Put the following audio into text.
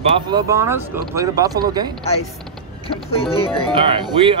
Buffalo bonus, go play the Buffalo game. I completely agree. All right, we